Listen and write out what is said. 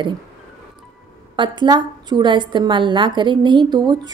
पतला चूड़ा इस्तेमाल ना करें, नहीं तो वो